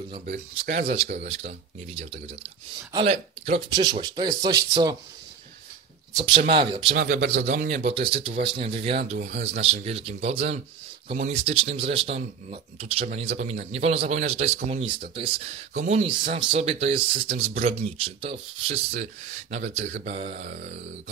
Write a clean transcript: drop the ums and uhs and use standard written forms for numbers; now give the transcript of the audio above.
Trudno by wskazać kogoś, kto nie widział tego dziadka. Ale Krok w przyszłość to jest coś, co przemawia. Przemawia bardzo do mnie, bo to jest tytuł właśnie wywiadu z naszym wielkim wodzem, komunistycznym zresztą. No, tu trzeba nie zapominać. Nie wolno zapominać, że to jest komunista. To jest komunizm sam w sobie, to jest system zbrodniczy. To wszyscy, nawet chyba